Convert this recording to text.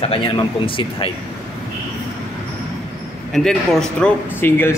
Sa kanya naman pong seat height. And then 4 stroke, single.